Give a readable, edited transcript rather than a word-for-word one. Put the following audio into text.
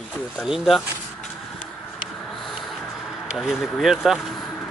Está linda, está bien de cubierta.